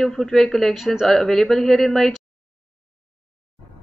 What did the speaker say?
New footwear collections are available here in my